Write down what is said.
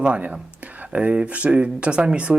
Czasami